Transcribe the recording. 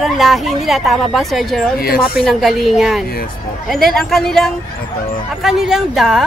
Lahi nila, tama ba, Sir Jerome? Ito mga pinanggalingan. Yes po. And then ang kanilang Ito. Ang kanilang dam.